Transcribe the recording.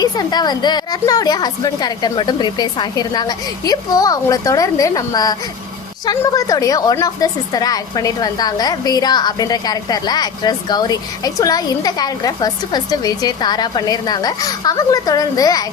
ரீசெண்டாக வந்து ரத்னாவுடைய husband character மட்டும் ரீப்ளேஸ் ஆகியிருந்தாங்க. இப்போ அவங்கள தொடர்ந்து நம்ம சண்முகத்தோடைய one of the சிஸ்டராக ஆக்ட் பண்ணிட்டு வந்தாங்க வீரா அப்படின்ற கேரக்டரில் ஆக்ட்ரஸ் கௌரி. ஆக்சுவலாக இந்த கேரக்டரை ஃபர்ஸ்ட் விஜய் தாரா பண்ணியிருந்தாங்க. அவங்கள தொடர்ந்து